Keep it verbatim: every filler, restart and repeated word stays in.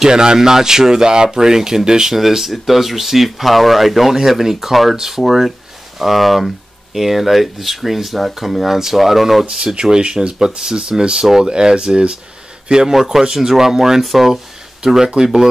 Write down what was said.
Again, I'm not sure of the operating condition of this. It does receive power. I don't have any cards for it, um, and I, the screen's not coming on, so I don't know what the situation is, but the system is sold as is. If you have more questions or want more info, directly below.